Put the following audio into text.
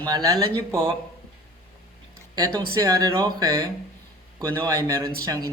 Maalala niyo po, etong si Harry Roque, kuno ay meron siyang